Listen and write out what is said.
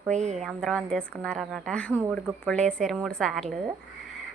పోయి అందరూ అందేసుకున్నారనమాట. 3 గుప్పుళ్ళు వేసారు 3 సార్లు.